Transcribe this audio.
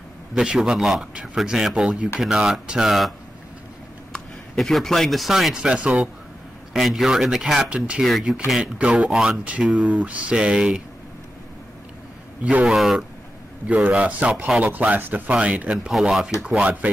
that you've unlocked. For example, you cannot, if you're playing the science vessel and you're in the captain tier, you can't go on to, say, your Sao Paulo class Defiant and pull off your quad.